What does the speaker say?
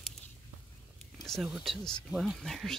It's over to this, well, there's